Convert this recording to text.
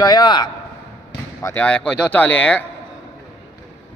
Fatih ayak koydu Otali.